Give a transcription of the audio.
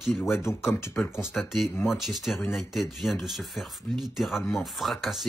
Ouais, donc comme tu peux le constater, Manchester United vient de se faire littéralement fracasser.